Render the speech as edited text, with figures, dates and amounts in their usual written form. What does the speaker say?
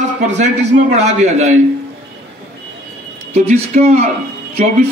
Percent इसमें बढ़ा दिया जाए तो जिसका 24।